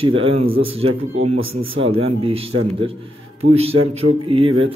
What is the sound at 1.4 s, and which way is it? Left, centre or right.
Speech, right.